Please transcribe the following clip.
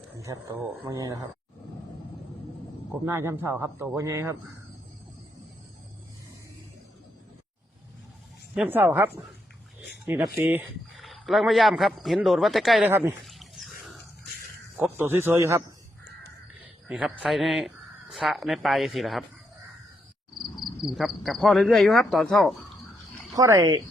นี่ครับ โตบ่ใหญ่นะครับ กบนายามเช้าครับ โตบ่ใหญ่ครับ ยามเช้าครับ นี่นะปีกำลังมายามครับ เห็นโดดมาแต่ไกลเลยครับนี่ กบตัวสวยๆอยู่ครับ นี่ครับ ใส่ในสระในป่าจังซี่แหละครับ นี่ครับ กับพ่อเรื่อยๆอยู่ครับ ตอนเช้า พ่อได้